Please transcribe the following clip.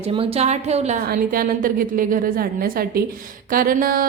मग चहा ठेवला आणि त्यानंतर घेतले घरं झाडण्यासाठी, कारण.